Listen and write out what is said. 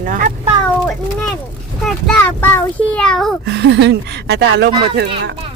เนาะ เป่าแน่นแต่ตาเป่าเหี่ยว อาตาลมบ่ถึงอะ